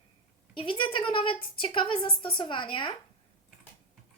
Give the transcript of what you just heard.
I widzę tego nawet ciekawe zastosowanie.